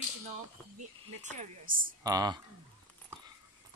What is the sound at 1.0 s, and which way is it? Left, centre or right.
Speech, right.